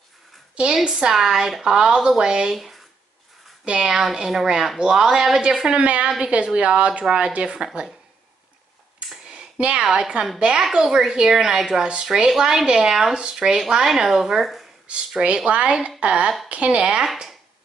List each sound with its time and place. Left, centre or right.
0.8 s speech: centre
2.5 s speech: centre
3.6 s speech: right
4.0 s speech: centre; by 6.0 s right
6.0 s speech: centre
6.3 s speech: right
7.4 s speech: centre
9.2 s a sound: right
9.9 s speech: right
11.9 s speech: right
12.3 s speech: centre
13.8 s speech: centre
14.9 s a woman's voice: right
17.0 s speech: centre